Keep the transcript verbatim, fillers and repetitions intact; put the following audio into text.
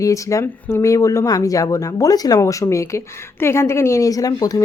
বেরিয়েছিলাম। মেয়ে বললো, মা আমি যাবো না। বলেছিলাম অবশ্য মেয়েকে। তো এখান থেকে নিয়ে নিয়েছিলাম প্রথমে।